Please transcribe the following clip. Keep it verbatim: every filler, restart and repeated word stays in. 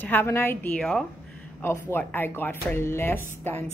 To have an idea of what I got for less than